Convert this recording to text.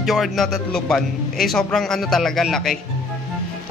Card na tatlupan, eh sobrang ano talaga laki.